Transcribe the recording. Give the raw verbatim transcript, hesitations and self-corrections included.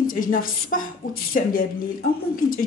تعجنها في الصباح وتستعمليها بالليل، أو ممكن تعجنيها.